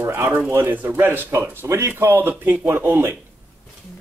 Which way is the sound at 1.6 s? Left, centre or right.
Right.